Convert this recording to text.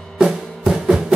(no speech)